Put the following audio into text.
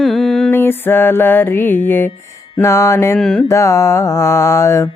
ವರ್ಣಿಸಲರಿಯೆ ನಾನೆಂದ.